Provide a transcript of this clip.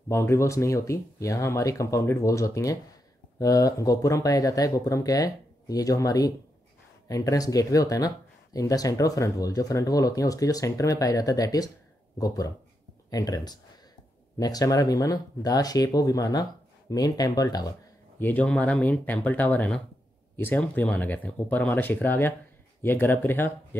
Boundary walls नहीं होती, यहाँ हमारी कंपाउंडेड वॉल्स होती हैं। गोपुरम पाया जाता है। गोपुरम क्या है? ये जो हमारी एंट्रेंस गेटवे होता है ना, in the centre of front wall, जो फ्रंट वॉल होती है उसके जो सेंटर में पाया जाता है that is gopuram entrance. Next है हमारा vimana, the shape of vimana main temple tower. ये जो हमारा main temple tower है ना, इसे हम विमाना कहते हैं। ऊपर हमारा शिखर आ गया, यह गर्भगृह।